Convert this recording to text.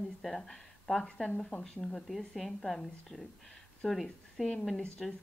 जिस तरह पाकिस्तान में फंक्शनिंग होती है, same prime minister, sorry, same ministers।